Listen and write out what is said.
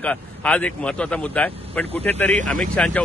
हा एक महत्त्वाचा मुद्दा आहे. पण कुठेतरी अमित शहांच्या.